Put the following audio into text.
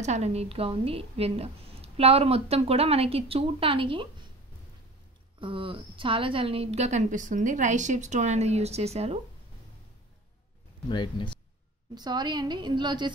చాలా నీట్గా ఉంది. ఫ్లవర్ మొత్తం కూడా మనకి చూడటానికి చాలా చాలా నీట్గా కనిపిస్తుంది. Rice shape stone అనేది యూజ్ చేశారు. బ్రైట్నెస్. సారీ అండి, ఇందులో వచ్చేసి.